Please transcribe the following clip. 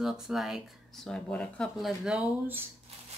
Looks like. So I bought a couple of those.